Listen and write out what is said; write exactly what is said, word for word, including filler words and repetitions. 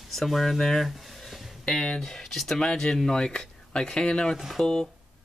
Somewhere in there. And just imagine like like hanging out at the pool.